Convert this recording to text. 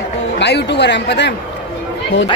भाई यूट्यूबर है हम, पता है। बहुत।